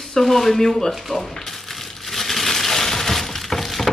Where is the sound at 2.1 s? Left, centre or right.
Centre.